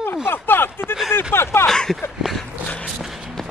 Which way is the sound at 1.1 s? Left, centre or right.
Left.